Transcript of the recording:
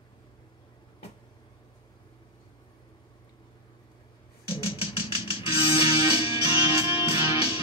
(no speech)